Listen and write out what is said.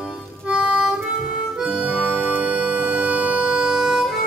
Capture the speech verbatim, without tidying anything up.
(no speech)